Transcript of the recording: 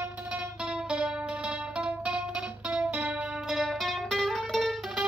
(no speech)